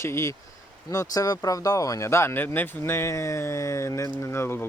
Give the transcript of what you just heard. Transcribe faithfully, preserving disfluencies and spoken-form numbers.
І, ну, це виправдовування. Да, не, не, не, не, не,